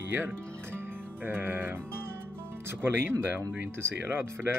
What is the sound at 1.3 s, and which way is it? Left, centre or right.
Speech, right.